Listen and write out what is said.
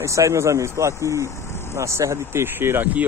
É isso aí, meus amigos. Estou aqui na Serra de Teixeira aqui,